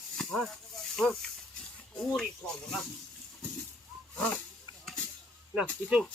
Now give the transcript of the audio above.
হ্যাঁ হ্যাঁ, ওরে সর্বনাশ। হ্যাঁ, না কিছু।